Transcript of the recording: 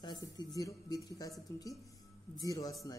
काय असेल ती 0, B3 काय असेल तुमची 0 असणार.